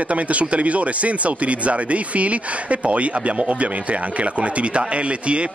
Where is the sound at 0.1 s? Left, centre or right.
Right.